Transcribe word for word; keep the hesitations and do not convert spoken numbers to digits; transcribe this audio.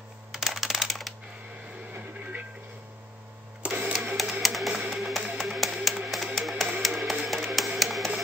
(no speech)